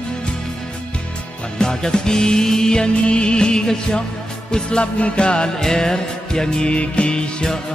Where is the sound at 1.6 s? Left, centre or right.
Left.